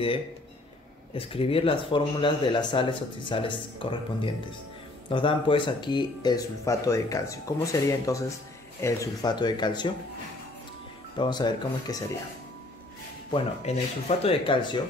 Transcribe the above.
Escribir las fórmulas de las sales o oxisales correspondientes. Nos dan pues aquí el sulfato de calcio. ¿Cómo sería entonces el sulfato de calcio? Vamos a ver cómo es que sería. Bueno, en el sulfato de calcio